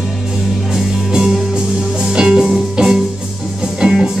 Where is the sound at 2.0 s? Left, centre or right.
Centre.